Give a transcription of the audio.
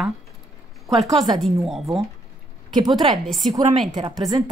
Qualcosa di nuovo che potrebbe sicuramente rappresentare.